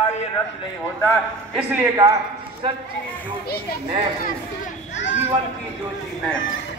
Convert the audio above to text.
कार्यरत नहीं होता। इसलिए कहा सच्ची ज्योति मैं हूं, जीवन की ज्योति मैं हूं।